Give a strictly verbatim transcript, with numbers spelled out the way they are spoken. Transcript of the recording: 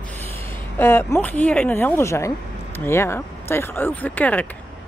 Uh, mocht je hier in Den Helder zijn, ja, tegenover de kerk.